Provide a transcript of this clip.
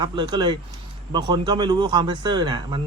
ครับเลยก็เลย บางคนก็ไม่รู้ว่าคอมเพรสเซอร์เนี่ยมัน